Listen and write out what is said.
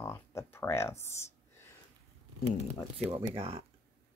Off the press. Let's see what we got.